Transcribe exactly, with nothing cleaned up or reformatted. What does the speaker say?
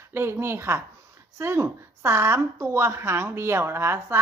เลขนี้ค่ะ ซึ่ง สาม ตัวหางเดียวนะคะ